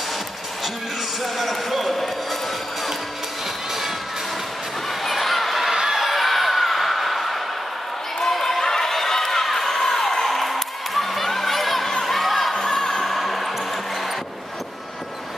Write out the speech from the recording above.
Julissa Marcone.